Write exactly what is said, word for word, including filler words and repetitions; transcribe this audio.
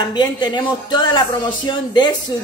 También tenemos toda la promoción de su